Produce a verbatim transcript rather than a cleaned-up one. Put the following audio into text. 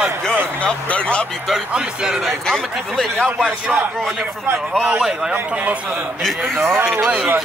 Young, I'm thirty, I'll be thirty-three Saturday, nigga. I'm gonna keep it lit. Y'all watch y'all growing up from the whole way. Like, I'm talking about from the, the whole way. Like.